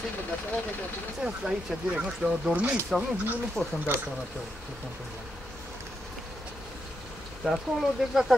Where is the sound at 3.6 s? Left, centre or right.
Centre.